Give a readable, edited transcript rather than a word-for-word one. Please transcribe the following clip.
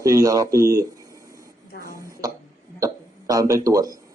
ปีแต่ละปี การไปตรวจ